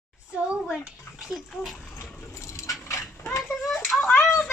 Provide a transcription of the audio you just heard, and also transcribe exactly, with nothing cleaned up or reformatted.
So when people. Oh, I.